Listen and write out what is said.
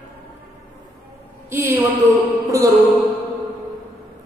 ಈ ಒಂದು ಹುಡುಗರು.